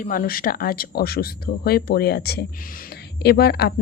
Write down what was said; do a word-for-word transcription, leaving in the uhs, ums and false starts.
মানুষটা আজ অসুস্থ হয়ে পড়ে আছে। এবার।